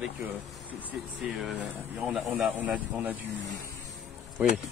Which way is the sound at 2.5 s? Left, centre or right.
Right.